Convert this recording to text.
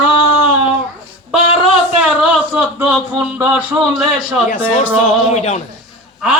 12, 13, 14, 15, 16, 17।